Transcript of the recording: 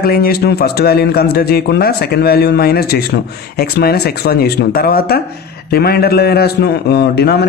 ఏం చేసినాం? ఫస్ట్ వాల్యూని కన్సిడర్ చేయకుండా సెకండ్ వాల్యూని మైనస్ చేసినాం, X minus X1 చేసినాం. తర్వాత రిమైండర్లో ఏం రాసినాం? డినామినేటర్.